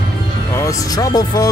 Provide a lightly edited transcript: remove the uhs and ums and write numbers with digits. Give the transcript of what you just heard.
Oh, it's trouble, folks.